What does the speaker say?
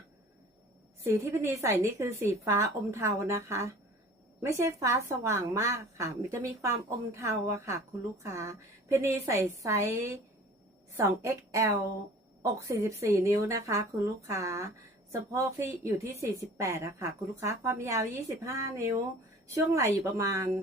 สีที่เพนีใส่นี่คือสีฟ้าอมเทานะคะ ไม่ใช่ฟ้าสว่างมากค่ะ มันจะมีความอมเทาอะค่ะ คุณลูกค้า เพนีใส่ไซส์ 2XL อก 44 นิ้วนะคะ คุณลูกค้า สะโพกที่อยู่ที่ 48อะค่ะ คุณลูกค้าความยาว 25 นิ้ว ช่วงไหล่อยู่ประมาณ